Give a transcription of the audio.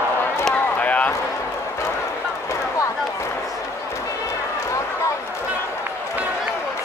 係啊。